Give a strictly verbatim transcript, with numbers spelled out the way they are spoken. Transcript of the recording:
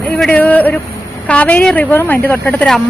ഇവിടെ ഒരു കാവേരി റിവറും അതിന്റെ തൊട്ടടുത്തൊരു.